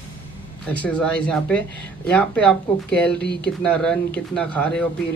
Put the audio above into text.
Exercise. यहाँ पे आपको कैलोरी, कितना रन, कितना खा रहे हो पी रहे।